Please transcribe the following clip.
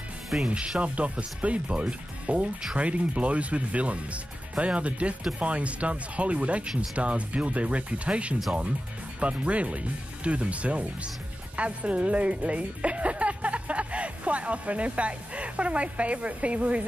Being shoved off a speedboat, or trading blows with villains. They are the death-defying stunts Hollywood action stars build their reputations on, but rarely do themselves. Absolutely. Quite often, in fact, one of my favourite people who's